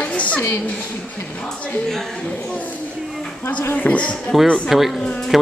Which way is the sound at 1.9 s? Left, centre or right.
Centre.